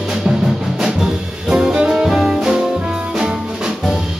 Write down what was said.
(no speech)